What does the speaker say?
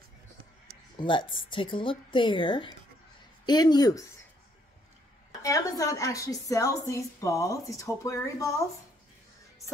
Let's take a look there. In use. Amazon actually sells these balls, these topiary balls.